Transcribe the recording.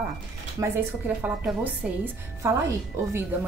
Mas é isso que eu queria falar pra vocês. Fala aí, ô vida.